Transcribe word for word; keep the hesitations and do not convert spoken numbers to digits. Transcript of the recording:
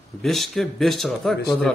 Бешке беш чыгат, а, квадрат.